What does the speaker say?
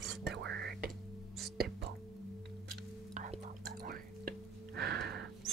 The word stipple. I love that word.